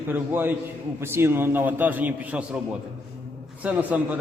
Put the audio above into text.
Перебувають у постійному навантаженні під час роботи. Це насамперед.